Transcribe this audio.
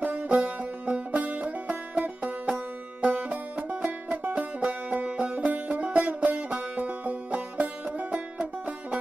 (no speech)